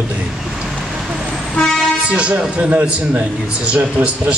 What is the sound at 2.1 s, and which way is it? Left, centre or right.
Speech, right.